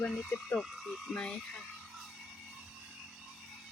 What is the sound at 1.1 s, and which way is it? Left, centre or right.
Frog, centre.